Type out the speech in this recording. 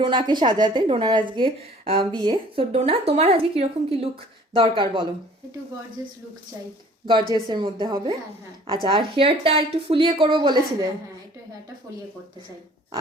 ডোনাকে সাজাতে। ডোনার আজকে বিয়ে। সো ডোনা, তোমার আজকে কিরকম কি লুক দরকার বলো? একটু গর্জিয়াস লুক চাই। গর্জিয়াসের মধ্যে হবে? হ্যাঁ। আচ্ছা, আর হেয়ারটা একটু ফুলিয়ে করবো বলেছিলে? হ্যাঁ, একটু হেয়ারটা ফুলিয়ে করতে চাই।